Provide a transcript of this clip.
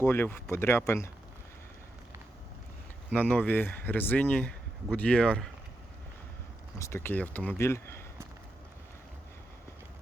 Сколів, подряпин. На новій резині Goodyear. Ось такий автомобіль.